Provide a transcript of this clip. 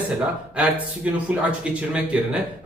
Mesela ertesi günü full aç geçirmek yerine.